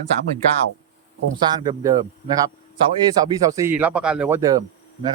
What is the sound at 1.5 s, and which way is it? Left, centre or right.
Speech, centre.